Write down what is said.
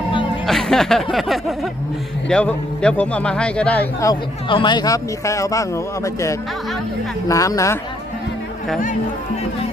เดี๋ยวผมเอามาให้ก็ได้ เอาไหมครับ มีใครเอาบ้างผมเอามาแจก เอาอยู่ค่ะ น้ำนะ ครับ